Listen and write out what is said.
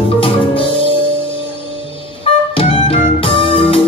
(no speech)